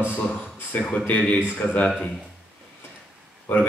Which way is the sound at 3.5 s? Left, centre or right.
Left.